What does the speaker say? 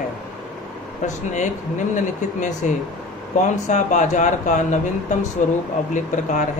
प्रश्न 1, निम्नलिखित में से कौन सा बाजार का नवीनतम स्वरूप अब्लिक प्रकार है?